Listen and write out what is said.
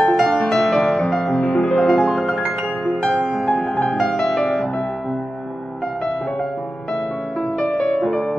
(no speech)